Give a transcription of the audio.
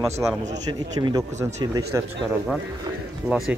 Obunachilarimiz uchun 2009-yilda ishlab chiqarilgan Lacetti.